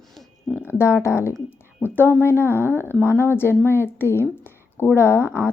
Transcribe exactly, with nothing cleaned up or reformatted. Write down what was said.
దాటాలి. ఉత్తమమైన మానవ జన్మ ఎత్తి కూడా.